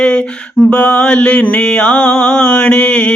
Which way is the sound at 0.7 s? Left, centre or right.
Centre.